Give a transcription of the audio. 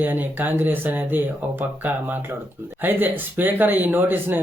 అని కాంగ్రెస్ అనేది ఒక పక్క మాట్లాడుతుంది. అయితే స్పీకర్ ఈ నోటీసుని